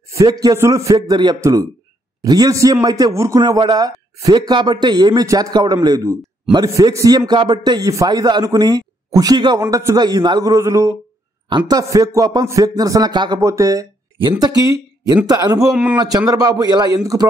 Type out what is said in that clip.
Fake కేసులు, fake దర్యాప్తులు. Real CM అయితే ఊరుకునేవాడా? Fake కాబట్టే ఏమీ చేత కావడం లేదు. మరి ఫేక్ సీఎం కాబట్టే ఈ ఫాయిదా అనుకుని ఖుషీగా ఉండొచ్చుగా ఈ 4 రోజులు. అంతా ఫేక్ కోపం, ఫేక్ నిరసన కాకపోతే ఇంతకీ ఎంత అనుభవం ఉన్న చంద్రబాబు ఇలా ఎందుకు?